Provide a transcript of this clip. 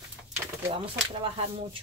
Que vamos a trabajar mucho.